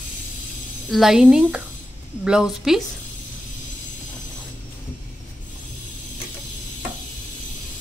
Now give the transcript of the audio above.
Lining blouse piece.